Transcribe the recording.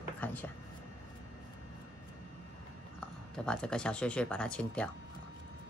看一下，好，就把这个小屑屑把它清掉。